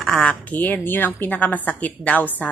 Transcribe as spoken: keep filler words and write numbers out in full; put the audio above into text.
Akin. Yun ang pinakamasakit daw sa